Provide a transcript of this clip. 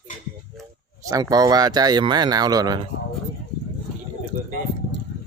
สั่งเปาว่าจ่าเอ็มมาหนาวโลดมัน